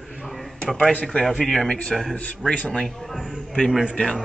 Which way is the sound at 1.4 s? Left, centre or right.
Centre.